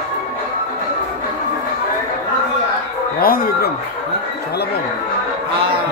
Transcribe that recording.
బాగుంది విక్రమ్, చాలా బాగుంది.